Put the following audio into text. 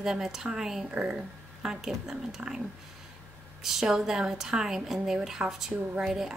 Them a time, or not give them a time, show them a time, and they would have to write it.